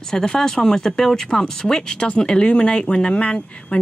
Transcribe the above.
So the first one was the bilge pump switch doesn't illuminate when